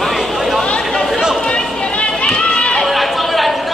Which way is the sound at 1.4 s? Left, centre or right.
Left.